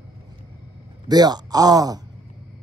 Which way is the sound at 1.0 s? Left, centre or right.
Right.